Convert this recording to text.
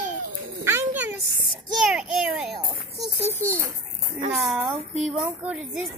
I'm gonna scare Ariel. Hee hee hee. No, we won't go to Disney.